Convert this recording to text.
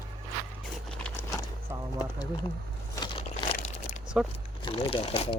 सावा मार काय सोड. नाही का.